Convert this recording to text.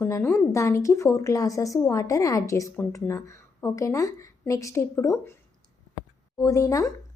దానికి 4 glasses water add చేసుకుంటున్నా. ఓకేనా? నెక్స్ట్ ఇప్పుడు పుదీనా.